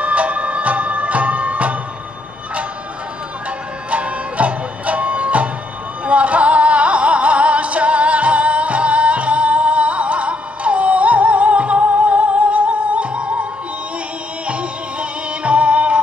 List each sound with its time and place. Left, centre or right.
0.0 s music: right
3.9 s music: right
14.5 s music: right